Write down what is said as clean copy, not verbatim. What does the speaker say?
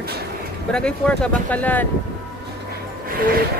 Barangay 4, Kabankalan. So,